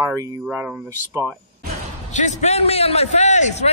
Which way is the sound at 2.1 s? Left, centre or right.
Left.